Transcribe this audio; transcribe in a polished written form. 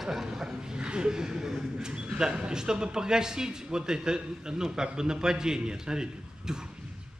Да, и чтобы погасить вот это, ну, как бы нападение, смотрите.